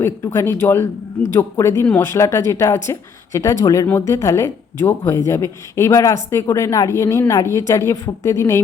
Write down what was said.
একটুখানি জল যোগ করে দিন, মশলাটা যেটা আছে সেটা ঝোলের মধ্যে তাহলে যোগ হয়ে যাবে। এইবার আস্তে করে নাড়িয়ে নিন, নাড়িয়ে চাড়িয়ে ফুটতে দিন। এই।